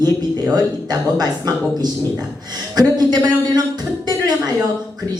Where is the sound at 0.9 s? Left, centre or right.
Right.